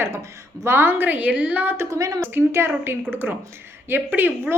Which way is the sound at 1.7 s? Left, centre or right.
Right.